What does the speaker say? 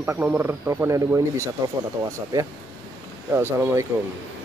Kontak nomor telepon yang di bawah ini bisa telepon atau WhatsApp ya. Ya, assalamualaikum.